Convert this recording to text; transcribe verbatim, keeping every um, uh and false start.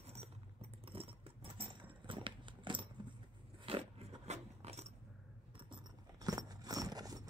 (no speech)